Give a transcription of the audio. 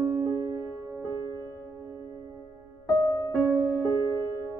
(no speech)